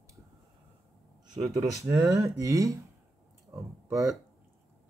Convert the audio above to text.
Seterusnya E 4.